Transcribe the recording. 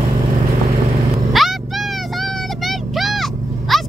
That has already been cut. Let's